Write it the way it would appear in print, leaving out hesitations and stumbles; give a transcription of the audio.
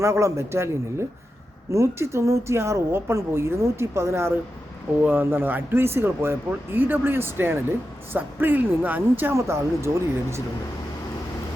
Ernakulam ബറ്റാലിയനിൽ 196 open പോയി, 216 എന്താണ് അഡ്വൈസുകൾ പോയപ്പോൾ EWS ടേണിൽ സപ്ലിയിൽ നിന്ന് അഞ്ചാമത്തെ ആളിന് ജോലി ലഭിച്ചിട്ടുണ്ട്.